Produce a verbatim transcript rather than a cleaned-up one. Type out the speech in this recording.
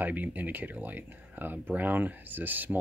High beam indicator light. Uh, brown is this small.